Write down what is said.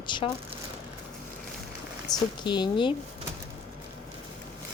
Цукіні.